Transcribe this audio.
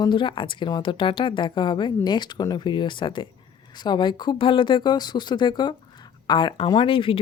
বন্ধুরা, আজকের মতো টাটা, দেখা হবে নেক্সট কোনো ভিডিওর সাথে। সবাই খুব ভালো থেকো, সুস্থ থেকো। আর আমার এই ভিডিও।